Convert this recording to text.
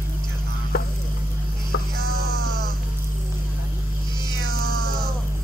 Iyo.